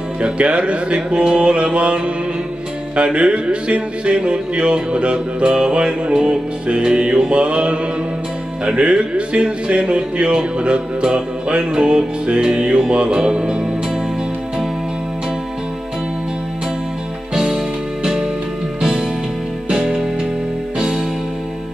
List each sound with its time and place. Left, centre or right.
0.2 s speech: right
3.0 s speech: right
17.3 s music: centre
18.8 s music: centre